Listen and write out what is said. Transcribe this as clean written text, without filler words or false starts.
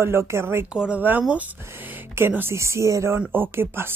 Lo que recordamos que nos hicieron o que pasó.